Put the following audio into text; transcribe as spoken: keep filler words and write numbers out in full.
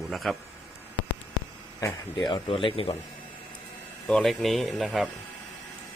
นะครับ อ่ะเดี๋ยวเอาตัวเล็กนี้ก่อน ตัวเล็กนี้นะครับ